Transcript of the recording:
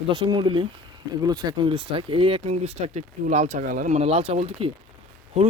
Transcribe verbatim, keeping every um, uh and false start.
দর্শক মণ্ডলী, এগুলো হচ্ছে এক নম্বর স্ট্রাইক। এই এক নম্বর স্ট্রাইকটা একটু লালচা কালার, মানে লালচা বলতে কি হলুদ।